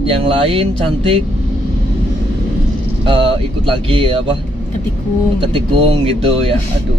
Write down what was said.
Yang lain cantik, ikut lagi apa? Ketikung. Ketikung gitu ya. Aduh.